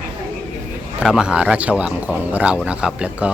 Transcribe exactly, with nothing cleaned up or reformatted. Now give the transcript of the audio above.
พระมหาราชวังของเรานะครับ แล้วก็